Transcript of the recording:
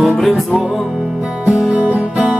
Dobrem zło.